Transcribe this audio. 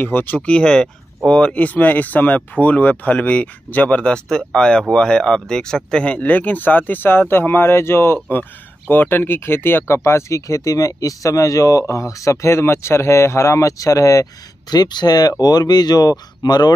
हो चुकी है और इसमें इस समय फूल व फल भी ज़बरदस्त आया हुआ है, आप देख सकते हैं। लेकिन साथ ही साथ हमारे जो कॉटन की खेती या कपास की खेती में इस समय जो सफ़ेद मच्छर है, हरा मच्छर है, थ्रिप्स है और भी जो मरोड़।